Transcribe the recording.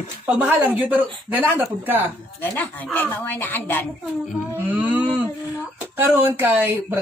Pagmahal ang gyud pero ganahan ra pud ka. Ganahan kay mao na andan. Karon kay.